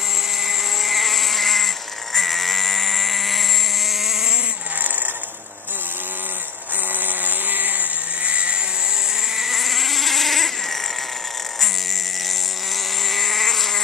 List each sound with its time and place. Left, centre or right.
0.5 s vehicle: centre
2.1 s sheep: centre
7.1 s chainsaw: right
8.3 s vehicle: right
9.4 s insect: centre
13.1 s a sound: centre